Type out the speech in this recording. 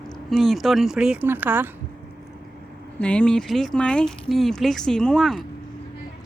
นี่ต้นพริกนะคะ ไหนมีพริกไหม นี่พริกสีม่วง